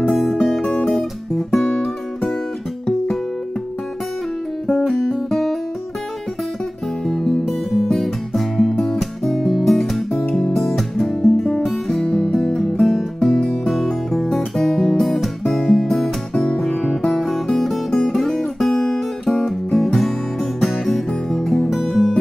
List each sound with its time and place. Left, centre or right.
0.0 s music: centre
0.8 s guitar: centre
4.7 s music: centre
7.1 s music: centre
7.9 s music: centre
12.0 s music: centre
13.7 s music: centre
18.4 s guitar: centre
19.7 s music: centre